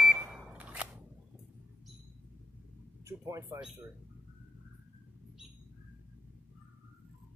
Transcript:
2.53.